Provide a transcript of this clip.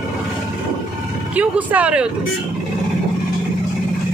क्यों गुस्सा हो रहे हो तुम?